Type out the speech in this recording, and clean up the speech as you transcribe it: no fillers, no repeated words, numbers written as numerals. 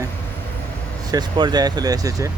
শেষ পর্যায়ে চলে এসেছে।